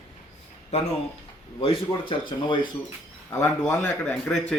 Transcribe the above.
తను వయసు కూడా చాలా చిన్న వయసు. అలాంటి వాళ్ళని అక్కడ ఎంకరేజ్.